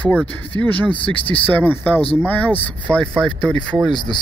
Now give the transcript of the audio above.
Ford Fusion, 67,000 miles, 5534 is the